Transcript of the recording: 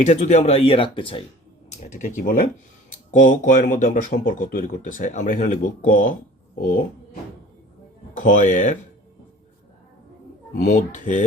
এটা যদি আমরা ইয়ে রাখতে চাই, এটাকে কি বলে, ক ও ক এর মধ্যে আমরা সম্পর্ক তৈরি করতে চাই, আমরা এখানে লিখব ক ও খ এর মধ্যে।